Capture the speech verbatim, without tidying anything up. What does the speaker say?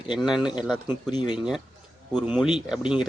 என்னன்னு எல்லாத்துக்கும் புரிய வைங்க. ஒரு மொழி அப்படிங்கிறது.